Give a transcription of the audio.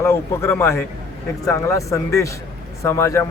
उपक्रम आहे, एक चांगला संदेश समाजामध्ये.